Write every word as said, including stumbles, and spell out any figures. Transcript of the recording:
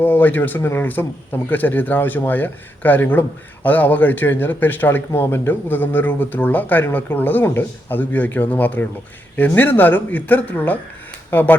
വൈറ്റമിൻസും മിനറൽസും നമുക്ക് ശരീരത്തിന് ആവശ്യമായ കാര്യങ്ങളും അത് അവ കഴിച്ചു കഴിഞ്ഞാൽ പെരിസ്റ്റാൾട്ടിക് മൂവ്മെൻറ്റ് ഉതകുന്ന രൂപത്തിലുള്ള കാര്യങ്ങളൊക്കെ ഉള്ളത് കൊണ്ട് അത് ഉപയോഗിക്കാമെന്ന് മാത്രമേ ഉള്ളൂ. എന്നിരുന്നാലും ഇത്തരത്തിലുള്ള.